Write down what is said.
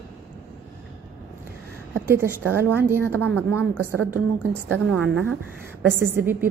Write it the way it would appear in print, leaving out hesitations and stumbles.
هبتدي اشتغل، وعندي هنا طبعا مجموعة من المكسرات دول ممكن تستغنوا عنها، بس الزبيب.